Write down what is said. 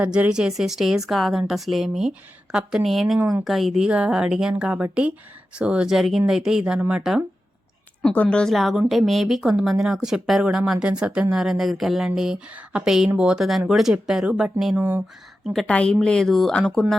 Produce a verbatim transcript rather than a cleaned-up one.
Surgery చేసే stage కాదంట అసలేమి. కాకపోతే నేను ఇంకా ఇదిగా అడిగాను కాబట్టి సో జరిగిందైతే ఇదనమాట. కొన్ని రోజులు ఆగుంటే మేబీ కొంతమంది నాకు చెప్పారు కూడా, మంతెన సత్యనారాయణ దగ్గరికి వెళ్ళండి, ఆ పెయిన్ పోతుందని కూడా చెప్పారు. బట్ నేను ఇంకా టైం లేదు అనుకున్నా.